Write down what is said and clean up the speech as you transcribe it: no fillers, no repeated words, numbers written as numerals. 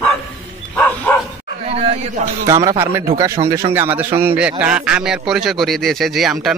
তো আমরা ফার্মে ঢোকার সঙ্গে সঙ্গে আমাদের সঙ্গে একটা আমের পরিচয় করিয়ে দিয়েছে, যে আমটার